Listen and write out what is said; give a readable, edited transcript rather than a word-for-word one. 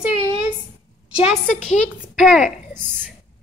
Answer is Jessicakes Purse.